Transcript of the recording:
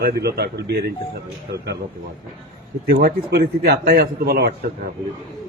दिला होता अटल बिहारींच्या सरकारला तेव्हा, तेव्हाचीच परिस्थिती आताही असं तुम्हाला वाटतं का? म्हणजे?